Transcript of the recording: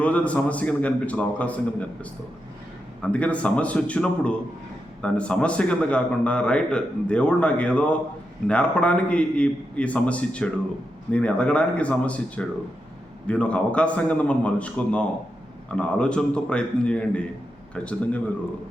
రోజు అది సమస్య కింద కనిపించదు, అవకాశం కింద కనిపిస్తుంది. అందుకని సమస్య వచ్చినప్పుడు దాన్ని సమస్య కింద కాకుండా, రైట్, దేవుడు నాకు ఏదో నేర్పడానికి ఈ సమస్య ఇచ్చాడు, నేను ఎదగడానికి ఈ సమస్య ఇచ్చాడు, దీని ఒక అవకాశం కింద మనం మలుచుకుందాం అన్న ఆలోచనతో ప్రయత్నం చేయండి. ఖచ్చితంగా మీరు.